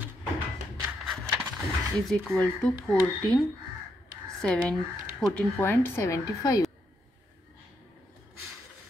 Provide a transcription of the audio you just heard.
Is equal to 14.75.